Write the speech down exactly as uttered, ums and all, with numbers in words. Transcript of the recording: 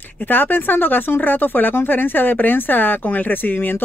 Estaba pensando que hace un rato fue la conferencia de prensa con el recibimiento.